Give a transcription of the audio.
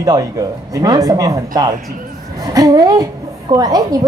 到一个，里面有一面很大的镜子。哎，果然，哎，你不。